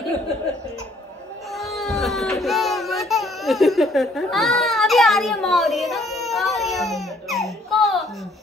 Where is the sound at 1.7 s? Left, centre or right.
Centre.